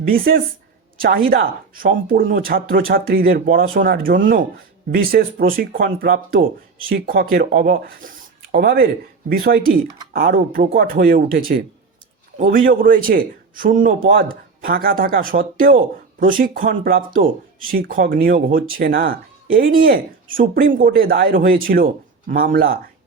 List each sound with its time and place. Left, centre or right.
0.1 s speech: right